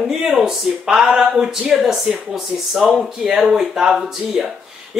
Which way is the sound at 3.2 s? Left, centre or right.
Centre.